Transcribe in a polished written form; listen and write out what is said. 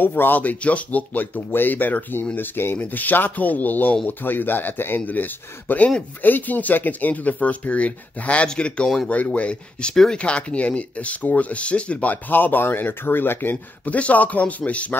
Overall, they just looked like the way better team in this game, and the shot total alone will tell you that at the end of this. But in 18 seconds into the first period, the Habs get it going right away. Jesperi Kotkaniemi scores, assisted by Paul Byron and Artturi Lehkonen, but this all comes from a smart